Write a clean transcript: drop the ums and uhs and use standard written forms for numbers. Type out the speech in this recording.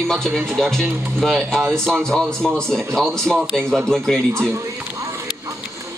Much of an introduction, but this song's All the Small Things by Blink-182.